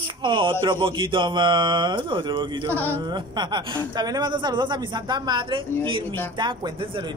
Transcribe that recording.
Otro poquito más, otro poquito más. También le mando saludos a mi santa madre, Irmita. Cuéntenselo.